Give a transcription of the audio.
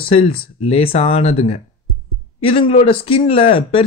Cells லேசானதுங்க. இதுங்களோட ஸ்கின்ல.